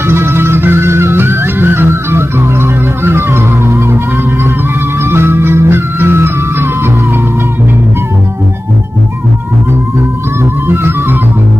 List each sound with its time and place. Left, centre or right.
0.1 s music: right
5.0 s music: right